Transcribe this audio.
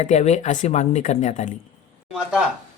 यावे अशी मागणी करण्यात आली. माता.